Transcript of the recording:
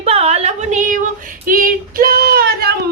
బాలవు నీవు ఇట్లా.